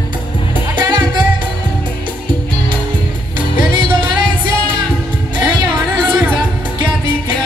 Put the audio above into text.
Acá adelante. Qué lindo Valencia. Ella Valencia. Que a ti te